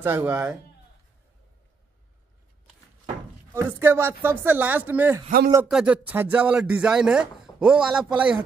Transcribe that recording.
बचा हुआ है। और उसके बाद सबसे लास्ट में हम लोग का जो छज्जा वाला डिजाइन है वो वाला पलाई।